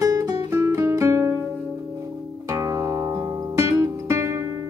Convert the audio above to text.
(no speech)